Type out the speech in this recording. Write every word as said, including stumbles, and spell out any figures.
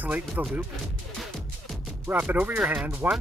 Insulate with the loop. Wrap it over your hand once.